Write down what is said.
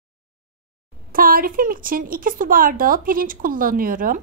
Tarifim için 2 su bardağı pirinç kullanıyorum.